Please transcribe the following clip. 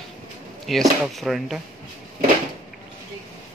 ये इसका फ्रंट है।